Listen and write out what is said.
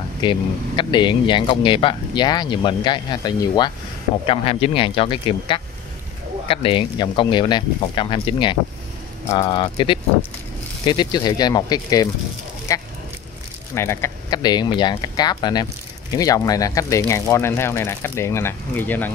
Kìm cách điện dạng công nghiệp á, giá nhiều mình cái ha, tại nhiều quá, 129.000 cho cái kìm cắt cách điện dòng công nghiệp anh em, 129.000. Kế tiếp giới thiệu cho em một cái kìm cắt này là cắt cách điện mà dạng cắt cáp nè anh em. Những cái dòng này nè, cách điện 1000V anh thấy không, này nè, cách điện này nè, ghi cho là.